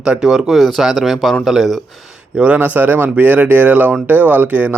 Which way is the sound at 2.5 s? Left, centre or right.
Right.